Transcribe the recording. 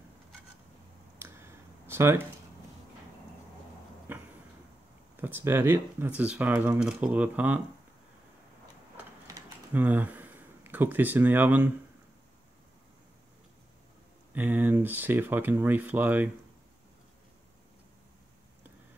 So that's about it. That's as far as I'm going to pull it apart. I'm going to cook this in the oven and see if I can reflow.